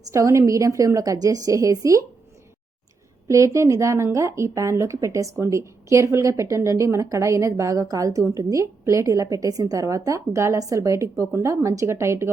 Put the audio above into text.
స్టవ్ని medium ఫ్లేమ్లోకి adjust చేసేసి ప్లేట్ని నిదానంగా ఈ ప్యాన్లోకి పెట్టేసుకోండి. కేర్ఫుల్గా పెట్టండి, మన కడాయి అనేది బాగా కాలుతూ ఉంటుంది. ప్లేట్ ఇలా పెట్టేసిన తర్వాత గాలి అస్సలు బయటికి పోకుండా మంచిగా టైట్గా.